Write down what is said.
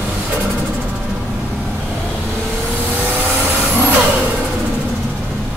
(no speech)